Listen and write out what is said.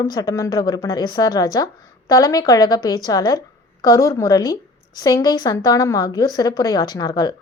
சட்டமன்ற உறுப்பினர் SR ராஜா, தலைமை கழக பேச்சாளர் கரூர் முரளி, செங்கை சந்தானம் ஆகியோர் சிறப்புரையாற்றினார்கள்.